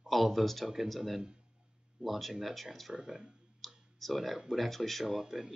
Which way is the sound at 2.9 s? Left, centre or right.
Right.